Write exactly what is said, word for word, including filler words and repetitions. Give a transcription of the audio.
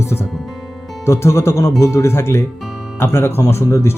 সুস্থ থাকুন। তথ্যগত কোনো ভুল ত্রুটি থাকলে আপনারা ক্ষমা সুন্দর দৃষ্টি।